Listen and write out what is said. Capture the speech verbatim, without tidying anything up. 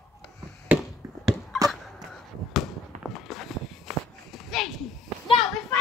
Thank you. Now, if I